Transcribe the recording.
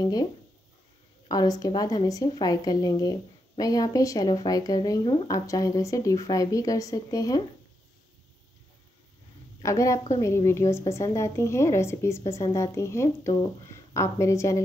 और उसके बाद हम इसे फ्राई कर लेंगे। मैं यहाँ पे शैलो फ्राई कर रही हूँ, आप चाहें तो इसे डीप फ्राई भी कर सकते हैं। अगर आपको मेरी वीडियोस पसंद आती हैं, रेसिपीज़ पसंद आती हैं तो आप मेरे चैनल।